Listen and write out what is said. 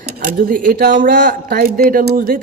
আর যদি এটা আমরা টাইট দিই, এটা লুজ দিই।